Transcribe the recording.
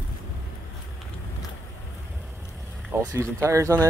All season tires on that.